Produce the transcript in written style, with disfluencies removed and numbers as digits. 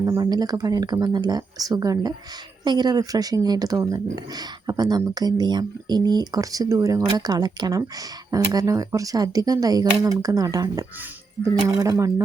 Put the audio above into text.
മണ്ണിലൊക്കെ പണിയെടുക്കുമ്പോൾ നല്ല സുഖമുണ്ട്, ഭയങ്കര റിഫ്രഷിങ് ആയിട്ട് തോന്നുന്നുണ്ട്. അപ്പം നമുക്ക് എന്ത് ചെയ്യാം, ഇനി കുറച്ച് ദൂരം കൂടെ കളയ്ക്കണം. കാരണം കുറച്ചധികം തൈകൾ നമുക്ക് നടാനുണ്ട്. അപ്പം ഞാൻ ഇവിടെ മണ്ണ്.